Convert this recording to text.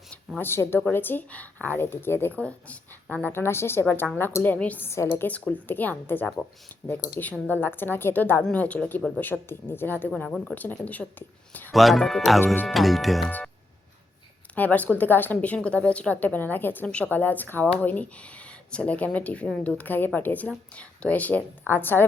মাছ সেদ্ধ করেছি। আর এদিকে দেখো রান্না টান্না শেষ, এবার জানলা খুলে আমি ছেলেকে স্কুল থেকে আনতে যাব। দেখো কি সুন্দর লাগছে না, খেতেও দারুণ হয়েছিল, কি বলবো সত্যি, নিজের হাতে গুণাগুণ করছে না কিন্তু সত্যি। One hour later. এবার স্কুল থেকে আসলাম, ভীষণ ক্ষুধা পেয়েছিলো, একটা ব্যানানা খেয়েছিলাম সকালে, আজ খাওয়া হয়নি। ছেলেকে আমরা টিফিন দুধ খাইয়ে পাঠিয়েছিলাম। তো এসে আজ সাড়ে